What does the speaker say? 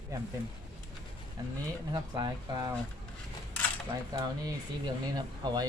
แอมป์เต็ม อันนี้นะครับสายกาว สายกาวนี่สีเหลืองนี่นะครับเอาไว้